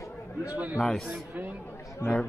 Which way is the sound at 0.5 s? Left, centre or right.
Right.